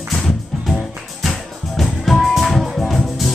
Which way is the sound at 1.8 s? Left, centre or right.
Centre.